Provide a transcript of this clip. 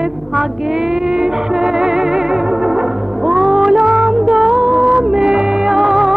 הגשם עולם דומע.